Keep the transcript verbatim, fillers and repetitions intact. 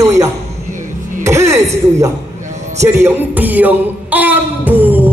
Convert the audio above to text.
位啊，客一位啊，这两平安无。